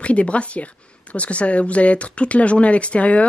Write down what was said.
Pris des brassières parce que ça, vous allez être toute la journée à l'extérieur.